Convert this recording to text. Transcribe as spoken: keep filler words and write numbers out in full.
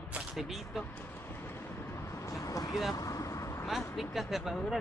Pastelito, las comidas más ricas de Herradura.